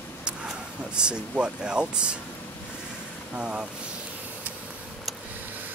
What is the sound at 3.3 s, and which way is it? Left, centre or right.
Speech, centre.